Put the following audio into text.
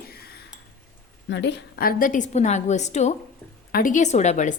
ನೋಡಿ, ಅರ್ಧ tea spoon ಆಗುವಷ್ಟು ಅಡುಗೆ ಸೋಡಾ ಬಳಸ್ತೀನಿ.